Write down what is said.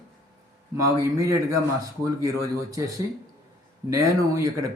మాకు ఇమీడియట్గా మా స్కూల్కి ఈరోజు వచ్చేసి నేను ఇక్కడ.